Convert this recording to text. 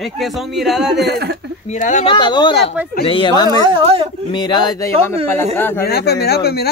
Es que son miradas de miradas matadoras. Pues, de llevarme, miradas de llevarme para la casa. Mira, pues, mira, pues, mira.